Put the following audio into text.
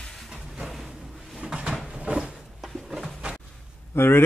There it